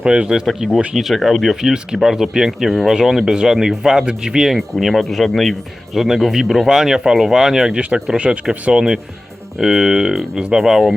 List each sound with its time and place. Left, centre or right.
0.0 s speech: centre
0.9 s speech: centre
7.8 s speech: centre